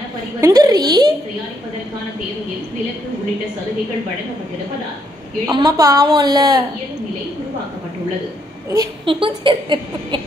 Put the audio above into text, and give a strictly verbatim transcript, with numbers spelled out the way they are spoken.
எந்திரி. தயாரிப்பதற்கான தேவையில் விலக்கு உள்ளிட்ட சலுகைகள் வழங்கப்பட்டிருப்பதால் அம்மா பாவம் இல்ல. இயலும் நிலை உருவாக்கப்பட்டுள்ளது.